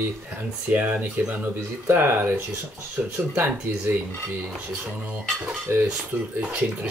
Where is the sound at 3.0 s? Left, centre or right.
Right.